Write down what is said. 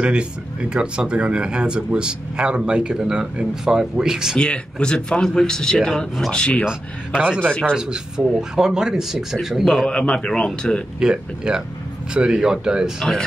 Got something on your hands. It was how to make it in 5 weeks. Yeah, was it 5 weeks? Yeah, Oh, gee, Casa de Paris was 4. Oh, it might have been 6 actually. Well, I might be wrong too. Yeah, 30 odd days. I